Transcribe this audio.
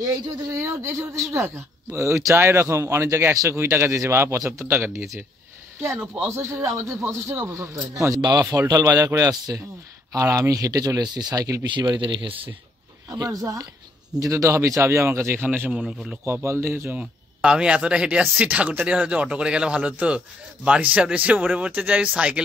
এইটা 150 টাকা। ওই চা এরকম অনেক জায়গায় 120 টাকা দিয়েছে, বাবা 75 টাকা দিয়েছে। কেন 50 টাকা? আমাদের 50 টাকা পছন্দ হয় না। বাবা ফল টল বাজার করে আসছে, আর আমি হেঁটে চলে এসেছি, সাইকেল পিসির বাড়িতে রেখে এসেছি। আবার যা যেতে তো হবে, চাবি আমার কাছে। এখানে এসে মনে পড়লো, কপাল দেখেছো আমার। আমি এতটা হেঁটে আসছি, ঠাকুরটা নিয়ে ভাবছি অটো করে গেলে ভালো তো, বাড়ির সামনে এসে মনে পড়ছে যে আমি সাইকেল।